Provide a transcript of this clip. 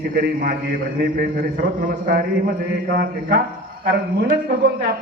करी माझी भजनी प्रेम सर्व नमस्कारी मजे का ते का, कारण मनच भगवंत आहे.